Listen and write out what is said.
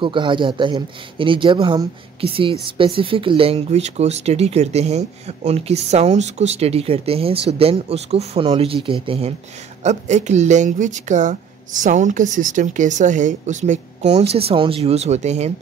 को कहा जाता है। यानी जब हम किसी स्पेसिफिक लैंग्वेज को स्टडी करते हैं, उनकी साउंड्स को स्टडी करते हैं, सो then उसको फोनोलॉजी कहते हैं। अब एक लैंग्वेज का साउंड का सिस्टम कैसा है, उसमें कौन से साउंड्स यूज़ होते हैं।